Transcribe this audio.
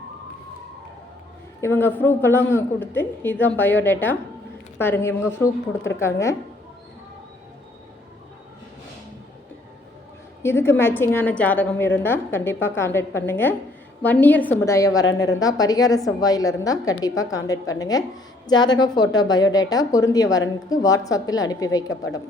இவங்க ப்ரூஃபெல்லாம் கொடுத்து இதுதான் பயோடேட்டா பாருங்கள். இவங்க ப்ரூஃப் கொடுத்துருக்காங்க. இதுக்கு மேட்சிங்கான ஜாதகம் இருந்தால் கண்டிப்பாக கான்டாக்ட் பண்ணுங்கள். வன்னியர் சமுதாய வரன் இருந்தால், பரிகார செவ்வாயில் இருந்தால் கண்டிப்பாக கான்டாக்ட் பண்ணுங்கள். ஜாதக ஃபோட்டோ, பயோடேட்டா பொருந்திய வரனுக்கு வாட்ஸ்அப்பில் அனுப்பி வைக்கப்படும்.